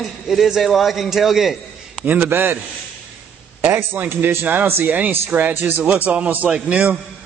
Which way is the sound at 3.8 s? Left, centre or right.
Right.